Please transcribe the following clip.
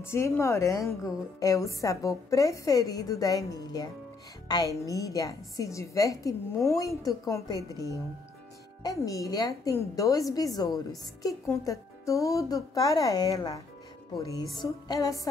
De morango é o sabor preferido da Emília. A Emília se diverte muito com o Pedrinho. Emília tem dois besouros que conta tudo para ela. Por isso, ela